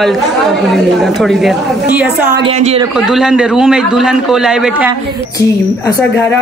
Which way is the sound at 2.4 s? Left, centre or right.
Centre.